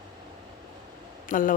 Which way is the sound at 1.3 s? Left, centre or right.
Left.